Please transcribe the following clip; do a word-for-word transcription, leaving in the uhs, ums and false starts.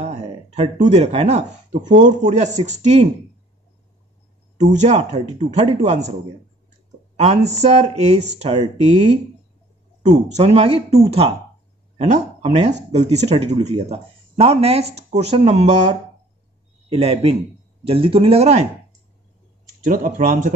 है, thirty two दे रखा है ना, तो फोर फोर या सिक्सटीन, टू जा thirty two, thirty two answer हो गया। तो answer is thirty two. समझ में आ गई, टू था है ना, हमने यहां गलती से थर्टी टू लिख लिया था। Now next question number eleven, जल्दी तो नहीं लग रहा है, चलो अब थोड़ा आराम से।